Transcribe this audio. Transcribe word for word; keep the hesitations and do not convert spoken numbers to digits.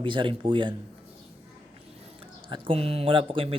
Mabisa rin po yan. At kung wala po kayong